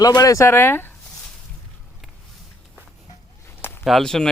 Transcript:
పడేసారే. ఆలస్యం.